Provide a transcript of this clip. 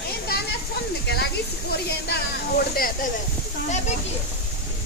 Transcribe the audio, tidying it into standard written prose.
एंदा ने सुन के लागी स्कोरी एंदा ओढ़ दे ते।